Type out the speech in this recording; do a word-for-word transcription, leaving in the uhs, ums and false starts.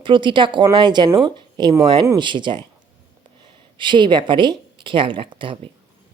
প্রতিটা কণায় যেন এই ময়ান মিশে যায়, সেই ব্যাপারে খেয়াল রাখতে হবে।